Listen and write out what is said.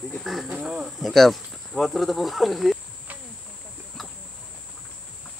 ඒක වතුරද පොරේ.